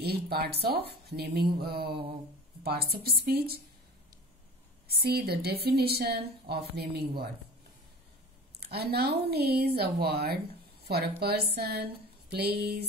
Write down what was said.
8 parts of naming, parts of speech. See the definition of naming word. A noun is a word for a person, place,